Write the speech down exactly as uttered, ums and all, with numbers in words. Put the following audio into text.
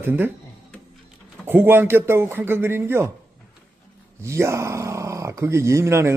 같은데? 그거 안 꼈다고 쾅쾅거리는겨? 이야, 그게 예민하네.